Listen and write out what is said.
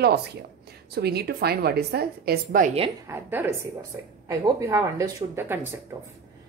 Loss here. So we need to find what is the S by N at the receiver side. I hope you have understood the concept of.